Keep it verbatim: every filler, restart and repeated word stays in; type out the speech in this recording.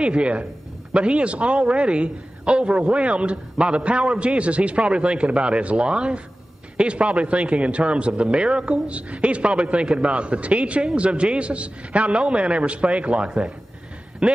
Yet. But he is already overwhelmed by the power of Jesus. He's probably thinking about his life. He's probably thinking in terms of the miracles. He's probably thinking about the teachings of Jesus, how no man ever spake like that.